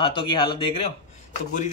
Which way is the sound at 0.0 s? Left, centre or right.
Centre.